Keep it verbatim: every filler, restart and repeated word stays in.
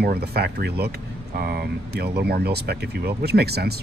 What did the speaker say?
More of the factory look, um, you know, a little more mil-spec, if you will, which makes sense.